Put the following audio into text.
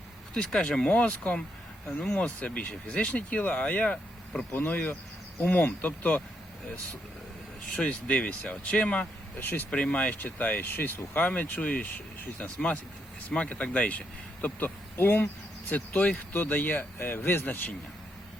Хтось каже мозком, ну, мозк — це більше фізичне тіло, а я пропоную умом. Тобто щось дивишся очима, щось приймаєш, читаєш, щось вухами чуєш, щось на смак і так далі. Тобто ум — це той, хто дає визначення.